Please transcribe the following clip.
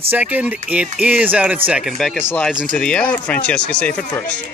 Second, it is out at second. Becca slides into the out. Francesca safe at first.